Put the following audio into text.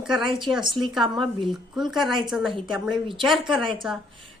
करायची असली कामं बिलकुल करायचं नाही. त्यामुळे विचार करायचा.